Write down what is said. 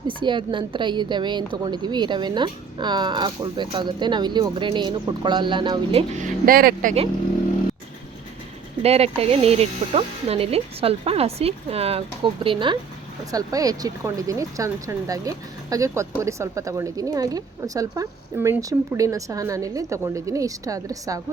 ಬಿಸಿಯಾದ ನಂತರ ಈ ರವೆ ಏನು ತೊಗೊಂಡಿದ್ದೀವಿ, ಈ ರವೆನ ಹಾಕ್ಕೊಳ್ಬೇಕಾಗುತ್ತೆ. ನಾವಿಲ್ಲಿ ಒಗ್ಗರಣೆ ಏನು ಕೊಟ್ಕೊಳ್ಳಲ್ಲ, ನಾವಿಲ್ಲಿ ಡೈರೆಕ್ಟಾಗಿ ನೀರಿಟ್ಬಿಟ್ಟು ನಾನಿಲ್ಲಿ ಸ್ವಲ್ಪ ಹಸಿ ಕೊಬ್ಬರಿನ ಸ್ವಲ್ಪ ಹೆಚ್ಚಿಟ್ಕೊಂಡಿದ್ದೀನಿ ಸಣ್ಣ ಸಣ್ಣದಾಗಿ. ಹಾಗೆ ಕೊತ್ತಂಬರಿ ಸ್ವಲ್ಪ ತೊಗೊಂಡಿದ್ದೀನಿ, ಹಾಗೆ ಒಂದು ಸ್ವಲ್ಪ ಮೆಣಸಿನ ಪುಡಿನ ಸಹ ನಾನಿಲ್ಲಿ ತೊಗೊಂಡಿದ್ದೀನಿ. ಇಷ್ಟ ಆದರೆ ಸಾಕು.